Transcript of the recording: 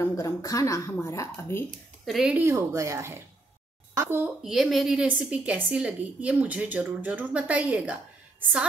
गरम गरम खाना हमारा अभी रेडी हो गया है। आपको ये मेरी रेसिपी कैसी लगी ये मुझे ज़रूर ज़रूर बताइएगा। साथ।